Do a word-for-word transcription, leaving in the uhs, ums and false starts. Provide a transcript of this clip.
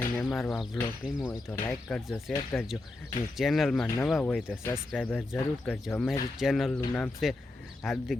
અને અમારો આ વ્લોગ ગમ્યો હોય તો લાઈક કરજો, શેર કરજો અને ચેનલમાં નવા હોય તો સબસ્ક્રાઈબર જરૂર કરજો. અમારી ચેનલનું નામ છે હાર્દિક.